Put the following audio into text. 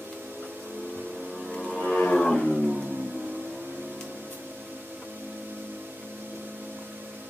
(no speech)